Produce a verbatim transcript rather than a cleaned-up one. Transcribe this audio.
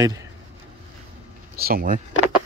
Somewhere.